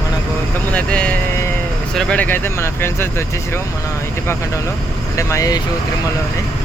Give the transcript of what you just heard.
మనకు ఇంతకుముందు అయితే సూర్యాపేటకి అయితే మన ఫ్రెండ్స్ అయితే వచ్చేసారు, మన ఇంటి పక్కన వాళ్ళు, అంటే మహేష్ తిరుమల అని.